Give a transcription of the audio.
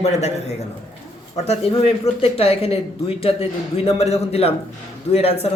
একবারে দেখা হয়ে গেল। অর্থাৎ এভাবে আমি প্রত্যেকটা এখানে দুইটাতে 2 নম্বরে যখন দিলাম, দুইয়ের অ্যান্সার।